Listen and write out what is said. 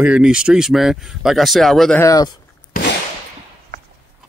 Here in these streets, man. Like I said, I'd rather have.